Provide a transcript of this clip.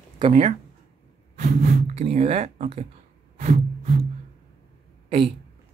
Come here. Can you hear that? Okay. A.